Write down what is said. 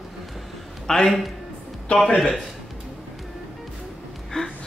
Ein Doppelbett.